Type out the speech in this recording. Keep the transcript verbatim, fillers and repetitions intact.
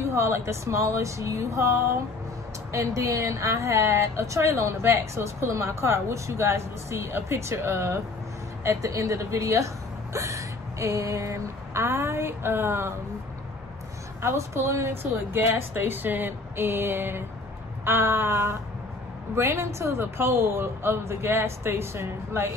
U-Haul, like the smallest U-Haul. And then I had a trailer on the back, so it's pulling my car, which you guys will see a picture of at the end of the video. And I um I was pulling into a gas station and I ran into the pole of the gas station. Like,